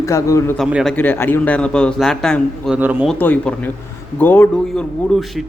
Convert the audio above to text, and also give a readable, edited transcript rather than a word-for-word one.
Lukaku തമ്മിൽ ഇടയ്ക്കൊരു അടിയുണ്ടായിരുന്നപ്പോൾ Zlatan എന്താ പറയുക മോത്തോയി പറഞ്ഞു, "Go do your voodoo shit."